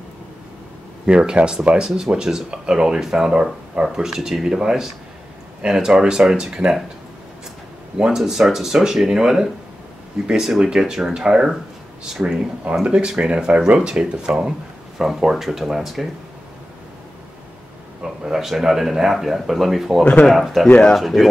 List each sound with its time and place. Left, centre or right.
1.0 s speech: right
8.2 s speech: centre
15.0 s speech: centre
18.0 s speech: centre
20.6 s speech: centre
21.0 s speech: centre